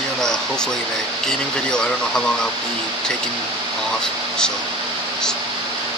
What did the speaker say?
Hopefully in a gaming video. I don't know how long I'll be taking off, so.